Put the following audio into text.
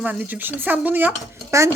Anneciğim şimdi sen bunu yap. Ben